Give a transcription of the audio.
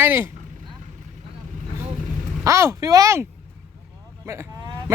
นี่ เอ้า พี่วง